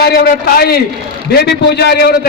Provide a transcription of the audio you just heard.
ಅವರ ತಾಯಿ ಬೇಬಿ ಪೂಜಾರಿ ಅವರ.